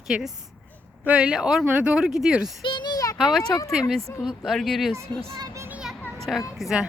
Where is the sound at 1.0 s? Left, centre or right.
Centre.